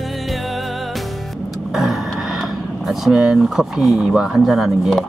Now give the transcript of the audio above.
아침엔 커피와 한잔하는 게.